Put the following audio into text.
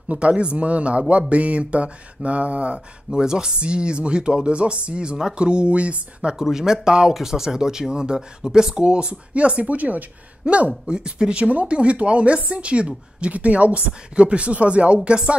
No talismã, na água benta, no exorcismo, no ritual do exorcismo, na cruz de metal que o sacerdote anda no pescoço e assim por diante. Não, o espiritismo não tem um ritual nesse sentido, de que tem algo, que eu preciso fazer algo que é sagrado.